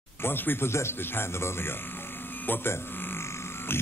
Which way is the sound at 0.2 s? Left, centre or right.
Left.